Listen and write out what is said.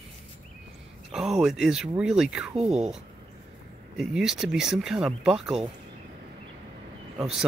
Oh, it is really cool. It used to be some kind of buckle of some.